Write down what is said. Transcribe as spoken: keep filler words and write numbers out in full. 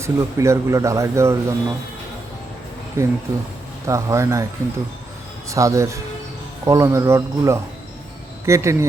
ছিল পিলারগুলো ঢালাই দেওয়ার জন্য, কিন্তু তা হয় নাই। কিন্তু ছাদের কলমের রডগুলো কেটে নিয়ে।